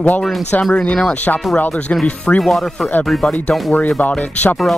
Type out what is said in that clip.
While we're in San Bernardino at Chaparral, there's gonna be free water for everybody. Don't worry about it. Chaparral